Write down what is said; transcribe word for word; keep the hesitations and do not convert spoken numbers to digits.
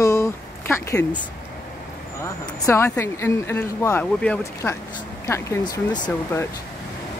Catkins. Uh-huh. So I think in a little while we'll be able to collect catkins from this silver birch.